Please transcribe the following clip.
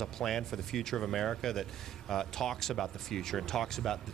A plan for the future of America that talks about the future and talks about the